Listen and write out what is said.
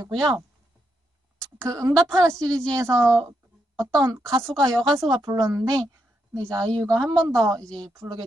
고요. 그 응답하라 시리즈에서 어떤 가수가 여가수가 불렀는데 근데 이제 아이유가 한 번 더 이제 부르게.